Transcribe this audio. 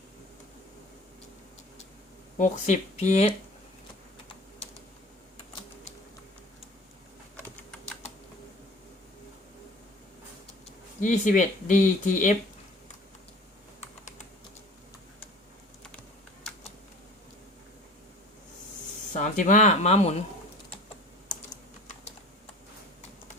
60 pH 21 DTF 35 ม้าหมุน